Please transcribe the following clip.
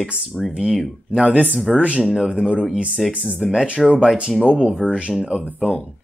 Review. Now this version of the Moto E6 is the Metro by T-Mobile version of the phone.